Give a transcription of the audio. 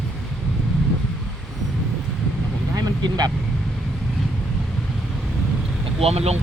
ผมจะให้มันกินแบบ แต่กลัวมันลง